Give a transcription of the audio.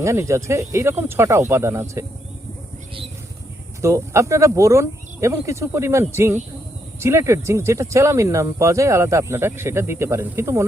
Manganese আছে, এইরকম 6টা উপাদান আছে। তো আপনারা বোরন এবং কিছু পরিমাণ zinc, chelated zinc যেটা চেলামিন নাম পাওয়া যায় আলাদা, আপনারা সেটা দিতে পারেন। কিন্তু মনে